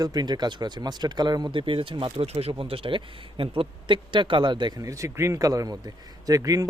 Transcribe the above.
প্রিন্টের কাজ করা আছে। মাস্টার্ড কালারের মধ্যে পেয়ে যাচ্ছেন মাত্র 650 টাকায়। প্রত্যেকটা কালার দেখেন, এটা হচ্ছে গ্রিন কালারের মধ্যে, যে গ্রিন।